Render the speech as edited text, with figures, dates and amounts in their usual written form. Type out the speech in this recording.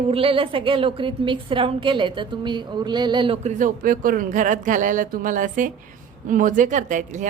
उरलेल्या सगळ्या लोकरीत मिक्स राऊंड केले तर तुम्ही उरलेल्या लोकरीचा उपयोग करून घरात घालायला तुम्हाला असे मोजे करता येतील. हे.